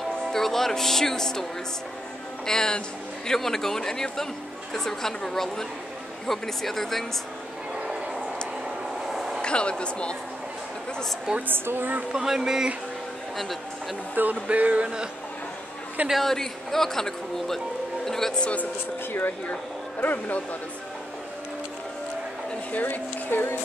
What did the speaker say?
There were a lot of shoe stores, and you didn't want to go into any of them because they were kind of irrelevant. You're hoping to see other things. Kind of like this mall. Like there's a sports store behind me, and a Build-A-Bear and a Candyality. They're all kind of cool, but then you've got stores like this Akira here. I don't even know what that is. And Harry Carey's.